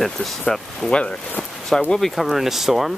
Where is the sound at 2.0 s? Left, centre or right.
Centre.